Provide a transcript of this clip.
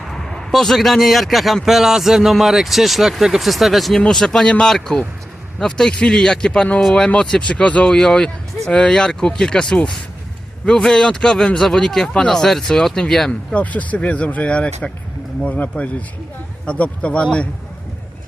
Pożegnanie Jarka Hampela, ze mną Marek Cieślak, którego przedstawiać nie muszę. Panie Marku, no w tej chwili jakie panu emocje przychodzą i o Jarku kilka słów. Był wyjątkowym zawodnikiem w pana sercu, ja o tym wiem. To wszyscy wiedzą, że Jarek, tak można powiedzieć, adoptowany.